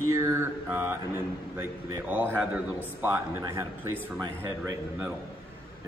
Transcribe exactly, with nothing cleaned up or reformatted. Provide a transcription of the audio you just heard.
Here, uh, and then like they all had their little spot, and then I had a place for my head right in the middle.